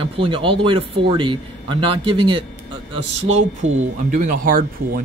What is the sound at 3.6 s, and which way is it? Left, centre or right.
Speech, right.